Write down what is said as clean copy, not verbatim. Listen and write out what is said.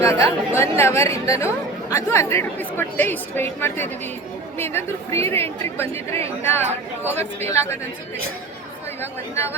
ಇವಾಗ 1 ಅವರ್ ಇಂದನು ಅದು ₹100 ಕೊಟ್ಟೆ ಇಷ್ಟು ವೆಯ್ಟ್ ಮಾಡ್ತಾ ಇದೀವಿ. ಇನ್ನು ಏನಾದ್ರು ಫ್ರೀ ಎಂಟ್ರಿಗೆ ಬಂದಿದ್ರೆ ಇನ್ನ 2 ಅವರ್ಸ್ ಮೇಲ್ ಆಗೋದು ಅನ್ಸುತ್ತೆ. ಸೊ ಇವಾಗ 1 ಅವರ್.